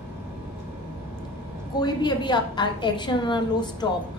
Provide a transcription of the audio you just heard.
कोई भी अभी आप एक्शन ना लो, स्टॉप।